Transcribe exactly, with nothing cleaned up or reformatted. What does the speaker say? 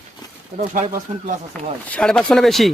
এটাও সাড়ে পাঁচ মণ প্লাস আছে ভাই। সাড়ে পাঁচ মণের বেশি।